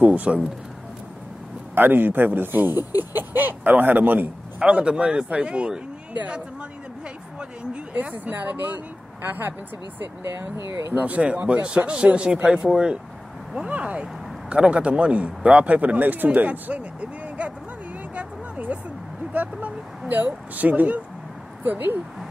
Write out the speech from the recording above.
Cool. So I need you to pay for this food. I don't have the money. I don't got the money to pay for it. And you ain't got the money to pay for it, and you This is not a date. I happen to be sitting down here. And You know what I'm saying? But shouldn't she pay for it? Why? I don't got the money, but I'll pay for the next 2 days. Wait a minute. If you ain't got the money, you ain't got the money. You got the money? No. She do. For me.